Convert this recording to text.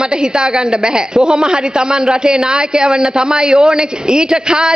මට හිතා ගන්න බැහැ. කොහොම හරි තමන් රටේ නායකයා වන්න තමයි ඕනේ. ඊට.